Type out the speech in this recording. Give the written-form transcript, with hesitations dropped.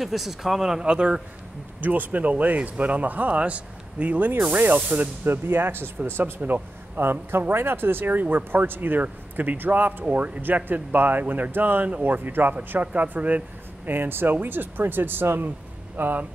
If this is common on other dual spindle lathes, but on the Haas, the linear rails for the B axis for the subspindle come right out to this area where parts either could be dropped or ejected by when they're done, or if you drop a chuck, God forbid. And so we just printed some